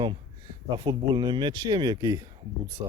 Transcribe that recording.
Та футбольним м'ячем, який бутса.